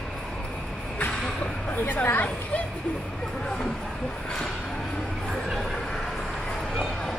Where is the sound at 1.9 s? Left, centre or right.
Left.